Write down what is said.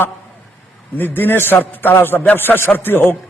দিনের স্বার্থ, তারা ব্যবসার স্বার্থে হোক।